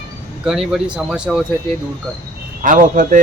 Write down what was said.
ઘણી બધી સમસ્યાઓ છે તે દૂર કરે. આ વખતે.